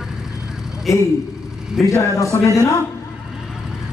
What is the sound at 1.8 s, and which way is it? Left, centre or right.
A man's voice, left.